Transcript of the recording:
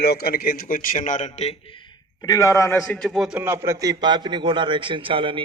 లోకానికి ఎందుకు వచ్చి ఉన్నారంటే ప్రియులారా, నశించిపోతున్న ప్రతి పాపిని కూడా రక్షించాలని.